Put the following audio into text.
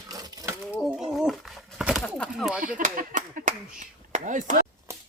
오. 완전 나이스.